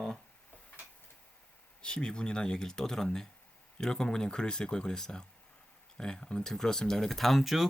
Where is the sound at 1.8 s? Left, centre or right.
Centre.